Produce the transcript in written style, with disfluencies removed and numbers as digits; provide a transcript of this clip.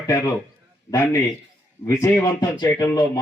దాన్ని విజయవంతం చేయటంలో.